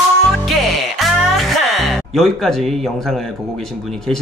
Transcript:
여기까지 영상을 보고 계신 분이 계시.